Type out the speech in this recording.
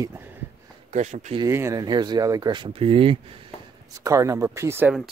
Gresham PD, and then here's the other Gresham PD. It's car number P17.